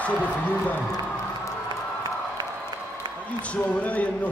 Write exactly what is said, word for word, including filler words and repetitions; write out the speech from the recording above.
Trouble for you then. And you two over there, you.